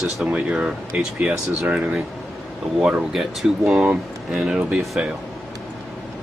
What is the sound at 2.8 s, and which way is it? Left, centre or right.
Speech, centre.